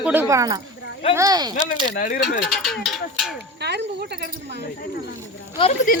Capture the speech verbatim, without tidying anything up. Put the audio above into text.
கொடுப்பானா? கரும்பு கூட்ட கிடக்குதுமா. கரும்பு.